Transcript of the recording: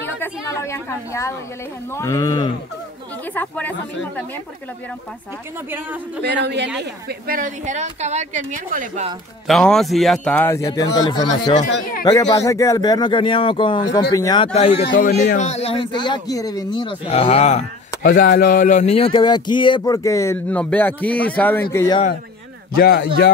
Digo que si no lo habían cambiado, yo le dije no. Y quizás por eso mismo también, porque lo vieron pasar. Es que nos vieron a nosotros. Pero bien, pero dijeron cabal que el miércoles va. No, sí, ya está, ya tienen toda la información. Lo que pasa es que al vernos que veníamos con piñatas y que todos venían. La gente ya quiere venir, o sea. Ajá. O sea, los niños que ve aquí es porque nos ve aquí, saben que ya.